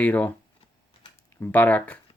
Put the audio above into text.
Barak.